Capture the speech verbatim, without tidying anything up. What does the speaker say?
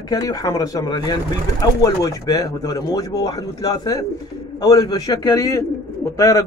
شكري وحمراء سمراء، لأن بأول وجبة هذول مو وجبة واحد وثلاثة، أول وجبة شكري والطيره.